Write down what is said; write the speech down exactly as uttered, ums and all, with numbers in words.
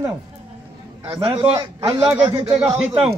हूँ। मैं तो अल्लाह के जूते का फीता हूँ।